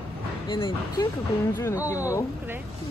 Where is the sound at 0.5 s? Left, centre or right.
Centre.